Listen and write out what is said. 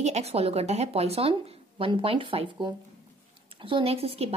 ये x follow करता है पॉइसन 1.5 को। सो नेक्स्ट इसके।